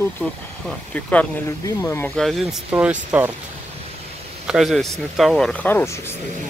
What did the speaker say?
Тут вот пекарня любимая, магазин «Стройстарт». Хозяйственный товар. Хороший, кстати,